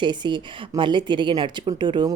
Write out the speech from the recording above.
చేసి మళ్ళీ తిరిగి నడుచుకుంటూ రూమ్.